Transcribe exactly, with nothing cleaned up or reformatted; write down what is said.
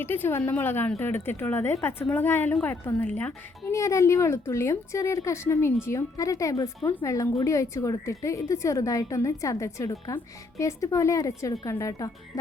ചുവന്ന മുളകാണ് എടുത്തിട്ടുള്ളത്, പച്ചമുളകായാലും കുഴപ്പമൊന്നുമില്ല. ഇനി ഒരല്ലി വെളുത്തുള്ളിയും ചെറിയൊരു കഷ്ണം ഇഞ്ചിയും അര ടേബിൾ സ്പൂൺ വെള്ളം കൂടി ഒഴിച്ച് കൊടുത്തിട്ട് ഇത് ചെറുതായിട്ടൊന്ന് ചതച്ചെടുക്കാം. പേസ്റ്റ് പോലെ അരച്ചെടുക്കണ്ട കേട്ടോ.